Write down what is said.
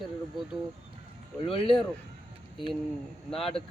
ಇರ್ಬೋದು, ಒಳ್ಳೊಳ್ಳೆಯವರು ಈ ನಾಡಕ್ಕೆ.